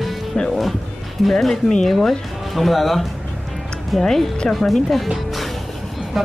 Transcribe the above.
Jo, det ble litt mye i går. Hva med deg, da? Jeg klarte meg fint, jeg.